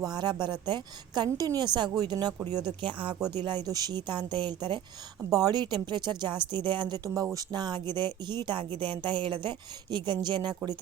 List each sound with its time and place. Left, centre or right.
0.0 s speech: right
3.3 s speech: right
5.3 s speech: right
8.8 s speech: right